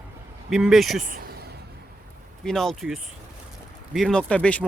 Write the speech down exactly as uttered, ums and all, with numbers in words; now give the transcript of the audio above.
bin beş yüz, bin altı yüz, bir nokta beş.